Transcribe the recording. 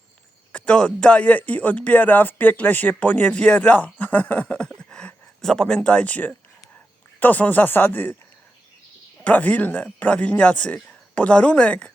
Kto daje i odbiera, w piekle się poniewiera. Zapamiętajcie, to są zasady prawilne, prawilniacy. Podarunek.